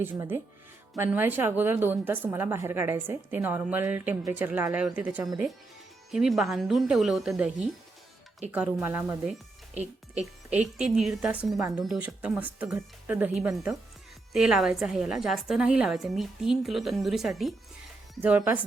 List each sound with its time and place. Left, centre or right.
0.0 s a woman's voice: centre
9.7 s a woman's voice: right
10.8 s a woman's voice: centre